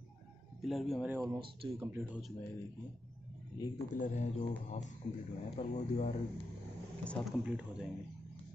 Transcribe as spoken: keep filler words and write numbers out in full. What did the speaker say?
Pillar भी हमारे almost complete हो चुके हैं। देखिए एक दो पिलर हैं जो हाफ कंप्लीट हुए हैं, पर वो दीवार के साथ कंप्लीट हो जाएंगे।